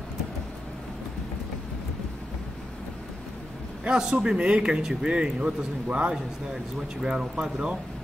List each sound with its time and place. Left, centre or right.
3.8 s a man's voice: centre